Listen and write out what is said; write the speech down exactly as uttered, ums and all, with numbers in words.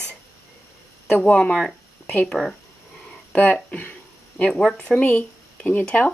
The Walmart paper, but it worked for me. Can you tell?